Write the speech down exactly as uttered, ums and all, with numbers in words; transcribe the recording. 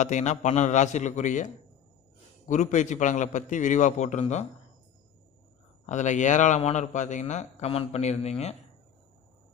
பார்த்தீங்கன்னா பன்னெண்டு ராசிகளுக்குரிய குரு பயிற்சி பலன்களை பற்றி விரிவாக போட்டிருந்தோம். அதில் ஏராளமானோர் பார்த்தீங்கன்னா கமெண்ட் பண்ணியிருந்தீங்க.